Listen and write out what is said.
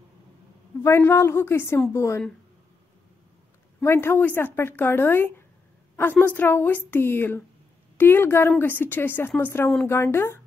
وۄنۍ والہوکھ أسۍ یِم بۄن۔ وۄنۍ تھاوو أسۍ اَتھ پٮ۪ٹھ کڑٲے، اَتھ منٛز ترٛاوو أسۍ تیٖل۔ تیٖل گرم گٔژھِتھ چھِ أسۍ اَتھ منٛز ترٛاوُن گنٛڈٕ۔